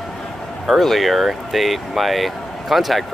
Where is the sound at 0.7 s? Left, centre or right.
Centre.